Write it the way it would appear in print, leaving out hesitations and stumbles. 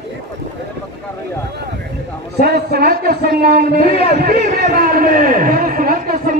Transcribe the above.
सरस्वती के सम्मान में, मैदान में सरस्वती के।